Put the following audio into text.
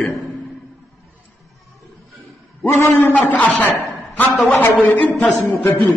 Wuxuu yidhi marka asheekh hadda waxa weeye intaas muqadimay.